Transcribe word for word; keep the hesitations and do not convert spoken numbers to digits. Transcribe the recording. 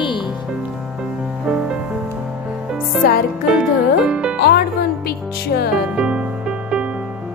Circle the odd one picture.